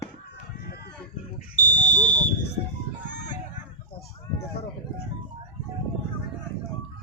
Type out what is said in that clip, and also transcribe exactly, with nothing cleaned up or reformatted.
গোল হবে নিশ্চয়ই। দেখার অপেক্ষা।